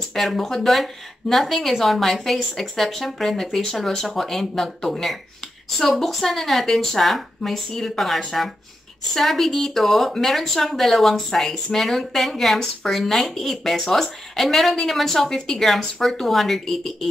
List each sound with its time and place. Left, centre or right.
0.1 s speech: centre